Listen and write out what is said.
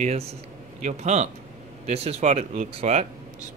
Is your pump. This is what it looks like. It's